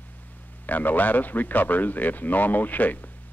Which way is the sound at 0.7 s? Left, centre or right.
Left.